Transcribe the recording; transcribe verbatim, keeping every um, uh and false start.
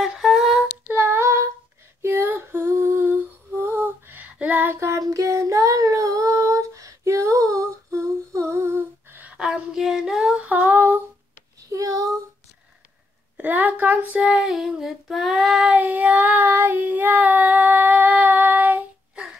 Love you like I'm gonna lose you. I'm gonna hold you like I'm saying goodbye.